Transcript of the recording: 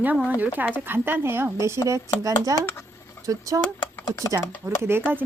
양념은 이렇게 아주 간단해요. 매실액, 진간장, 조청, 고추장 이렇게 네 가지.